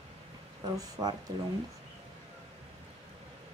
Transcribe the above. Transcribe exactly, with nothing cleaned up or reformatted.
Foarte lung.